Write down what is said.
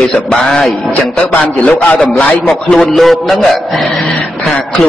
សប្បាយ។ អញ្ចឹងទៅបានជាលោកឲ្យតម្លៃមកខ្លួនលោកហ្នឹងថាខ្លួន។